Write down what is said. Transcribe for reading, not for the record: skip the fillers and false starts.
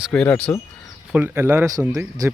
Square yards, full LRS ఉంది.